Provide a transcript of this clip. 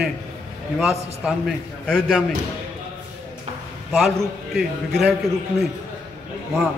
निवास स्थान में अयोध्या में बाल रूप के विग्रह के रूप में वहाँ।